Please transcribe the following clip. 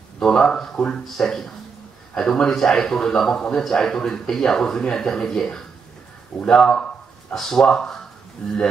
دولار لكل ساكنة. هادو هما اللي تعيطوا la Banque mondiale، تعيطوا les pays à revenu intermédiaire ولا أسواق.